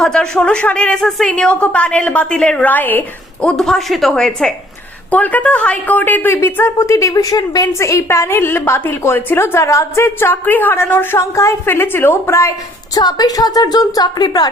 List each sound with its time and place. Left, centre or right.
0.0 s a woman's voice: centre; by 3.0 s left
3.4 s a woman's voice: centre
5.1 s a woman's voice: left
6.9 s a woman's voice: left
7.7 s a woman's voice: left
11.2 s a woman's voice: left
12.9 s a woman's voice: left